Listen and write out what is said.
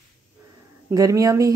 गर्मियाँ भी।